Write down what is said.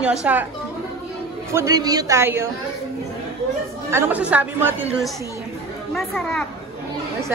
Nyo sa food review tayo. Ano masasabi mo, Ate Lucy? Masarap.